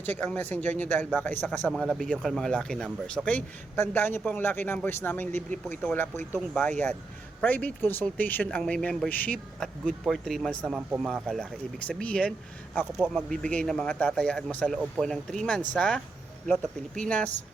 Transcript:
Check ang messenger nyo dahil baka isa ka sa mga nabigyan ko ng mga lucky numbers. Okay? Tandaan nyo po ang lucky numbers namin. Libre po ito. Wala po itong bayad. Private consultation ang may membership at good for 3 months naman po, mga kalaki. Ibig sabihin, ako po magbibigay ng mga tatayaan mo sa loob po ng 3 months sa Lotto Pilipinas,